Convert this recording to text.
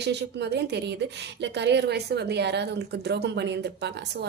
Relationship மாதிரியும் தெரியுது. இல்லை கரியர் வைஸ் வந்து யாராவது உங்களுக்கு துரோகம் பண்ணியிருந்திருப்பாங்க. ஸோ